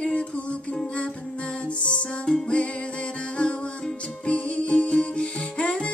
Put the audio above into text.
Miracle can happen, that's somewhere that I want to be. And